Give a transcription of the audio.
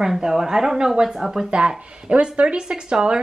Though, and I don't know what's up with that. It was $36.